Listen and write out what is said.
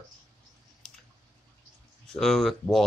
So the wall.